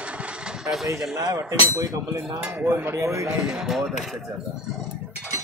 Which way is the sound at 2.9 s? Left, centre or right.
Right.